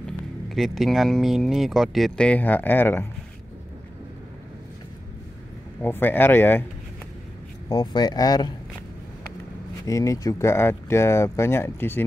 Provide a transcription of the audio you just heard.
Keritingan mini kode THR. OVR ya. OVR. Ini juga ada banyak di sini.